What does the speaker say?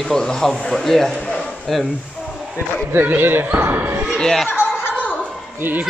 Call it the hub, but yeah, the area. Yeah. Oh, hello. You